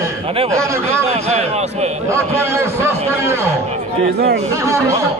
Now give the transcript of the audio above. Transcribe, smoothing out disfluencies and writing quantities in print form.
A ne volim, ti znaš da ja imam svoje. Napravio, sastavio. Ti znaš. Sigurno.